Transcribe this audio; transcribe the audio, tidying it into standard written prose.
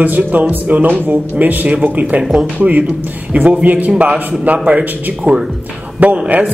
De tons eu não vou mexer, vou clicar em concluído e vou vir aqui embaixo na parte de cor. Bom, essa